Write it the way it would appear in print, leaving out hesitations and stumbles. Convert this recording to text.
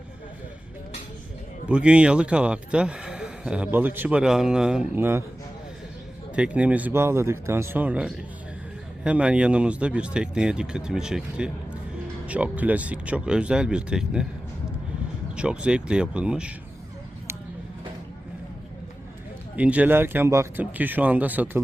Bugün Yalıkavak'ta balıkçı barağına teknemizi bağladıktan sonra hemen yanımızda bir tekneye dikkatimi çekti. Çok klasik, çok özel bir tekne. Çok zevkle yapılmış. İncelerken baktım ki şu anda satılık.